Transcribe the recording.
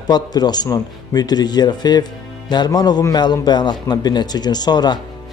Mətbuat bürosunun müdiri Yerofeyev Nərimanovun məlum bəyanatından bir neçə gün sonra.